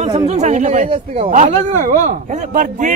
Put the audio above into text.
समजून सांगितलं पाहिजे. आलंच नाही हो. भरती.